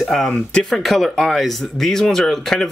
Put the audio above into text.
Different color eyes. These ones are kind of